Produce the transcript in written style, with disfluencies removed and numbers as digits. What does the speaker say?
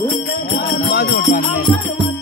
बाजू उठा।